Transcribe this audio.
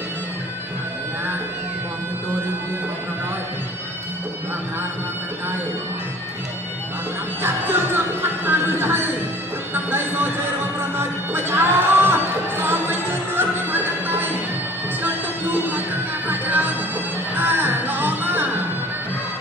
យ៉ាបងទៅរីរៀងរបស់ប្រណយ បាទ ក្រៅរបស់កណ្ដៃ បាទ ចាប់ជើងជាប់បាត់បានមួយហើយ ដំដីសជ័យរបស់ប្រណយ បិចអោសងវិញលឿនលឿនពីផាន់កណ្ដៃ ជើងទុកយូរខ្លាចការប្រាក់ច្រើន អាល្អណាស់។